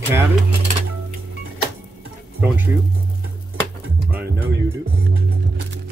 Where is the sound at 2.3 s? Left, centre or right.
Centre.